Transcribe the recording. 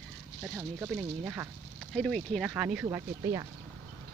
แล้วแถวนี้ก็เป็นอย่างนี้เนี่ยค่ะ ให้ดูอีกทีนะคะ นี่คือวัดยายเตี้ย